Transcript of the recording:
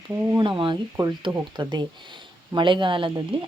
ಸಂಪೂರ್ಣವಾಗಿ ಕೊಳೆತು ಹೋಗ್ತದೆ ಮಳೆಗಾಲದಲ್ಲಿ.